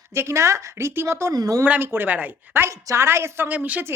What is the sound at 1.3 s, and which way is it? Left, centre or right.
Speech, right.